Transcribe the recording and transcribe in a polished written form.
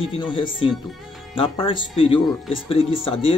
Vivem no recinto. Na parte superior, espreguiçadeira.